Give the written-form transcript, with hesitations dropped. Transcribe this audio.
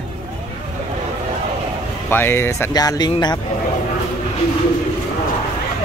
ปล่อยสัญญาณลิงก์นะครับ